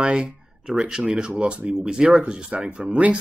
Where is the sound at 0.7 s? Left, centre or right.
Centre.